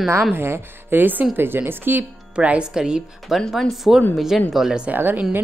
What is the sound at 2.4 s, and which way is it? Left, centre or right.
A woman's voice, centre.